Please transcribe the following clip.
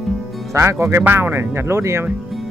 Sáng có cái bao này, nhặt lốt đi em ơi.